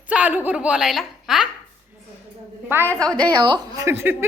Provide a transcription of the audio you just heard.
चालू करू बोलायला. हा, बाया जाऊ द्या या हो.